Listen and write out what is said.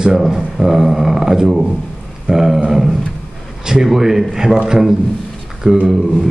아주 최고의 해박한 그.